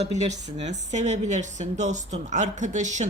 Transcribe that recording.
Alabilirsiniz, sevebilirsin, dostun, arkadaşın.